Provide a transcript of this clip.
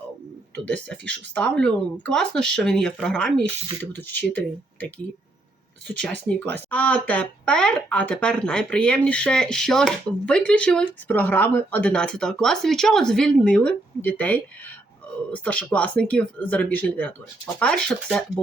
Тут десь афішу вставлю. Класно, що він є в програмі, що діти будуть вчити такі сучасні класи. А тепер найприємніше, що ж виключили з програми 11 класу, від чого звільнили дітей, старшокласників зарубіжної літератури. По-перше, це